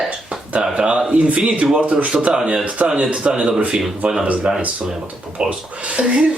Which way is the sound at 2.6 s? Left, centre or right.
Centre.